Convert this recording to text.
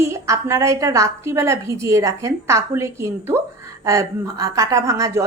আপনারা এটা রাত্রিবেলা ভিজিয়ে রাখেন তাহলে কিন্তু কাটা ভাঙা জল।